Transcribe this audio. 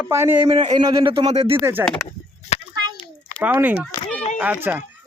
পাইনি, এই নজনটা তোমাদের দিতে চাই। পাওনি? আচ্ছা।